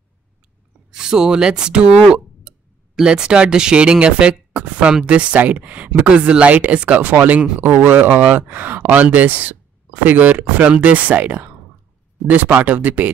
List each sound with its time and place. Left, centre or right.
0.9 s speech: centre; by 7.3 s right
7.3 s speech: right
7.6 s speech: right